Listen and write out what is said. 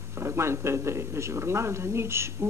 Fragmente de jurnal, nici.